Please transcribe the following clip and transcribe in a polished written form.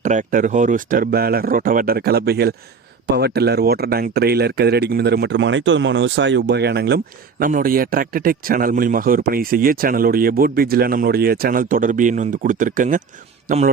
Tractor, harvester, baler, rotavator, கலப்பைகள், power tiller, water tank, trailer, கதிரடிக்கும் இயந்திரம் மற்றும் அனைத்து விதமான விவசாய உபகரணங்களும் நம்மளுடைய Tractor Tech channel மூலியமாக விற்பனை செய்ய சேனலுடைய போர்ட் பேஜில் நம்மளுடைய சேனல் தொடர்பு எண் வந்து கொடுத்துருக்கங்க. நம்மளோட.